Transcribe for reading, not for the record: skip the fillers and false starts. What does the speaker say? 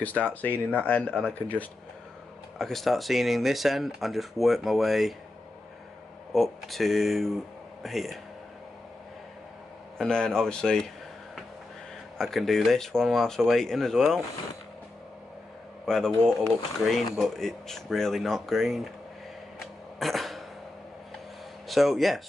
Can start sealing that end, and I can start sealing this end and just work my way up to here. And then obviously I can do this one whilst we're waiting as well, where the water looks green but it's really not green.